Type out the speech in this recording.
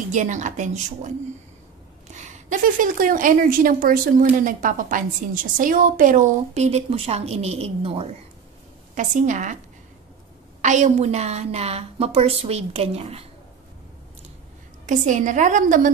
Bigyan ng atensyon. Nafe-feel ko yung energy ng person mo na nagpapapansin siya sa'yo, pero pilit mo siyang ini-ignore. Kasi nga, ayaw mo na na ma-persuade ka niya. Kasi nararamdaman